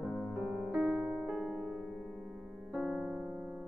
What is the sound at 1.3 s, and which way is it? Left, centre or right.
Music, centre.